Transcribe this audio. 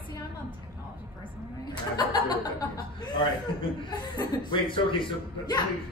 See, I'm a technology person, right? I have no clue what that means. All right. Wait, so okay, so Yeah.